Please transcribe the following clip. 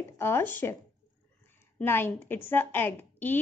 A ship. Ninth, it's a egg.